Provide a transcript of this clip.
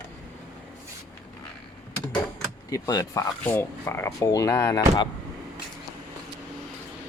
ที่เปิดฝากระโปรงหน้านะครับ